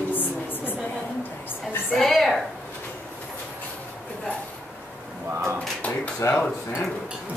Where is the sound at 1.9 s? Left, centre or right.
Centre.